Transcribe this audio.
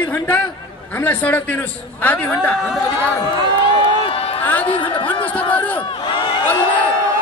घन्टा हामीलाई सडक दिनुहोस्, आधी घन्टा हाम्रो अधिकार हो। आधी घन्टा भन्नुहोस् तपाईँहरू। अहिले।